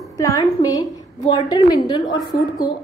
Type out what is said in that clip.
plant में water, mineral और food को